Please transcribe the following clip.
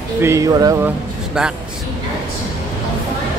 Free whatever, snacks.